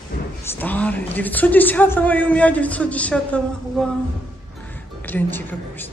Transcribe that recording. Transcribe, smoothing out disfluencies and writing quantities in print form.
Старый, 910-го, и у меня 910-го. Вау. Гляньте, какой.